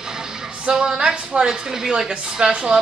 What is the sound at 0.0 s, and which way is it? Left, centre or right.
Music, centre.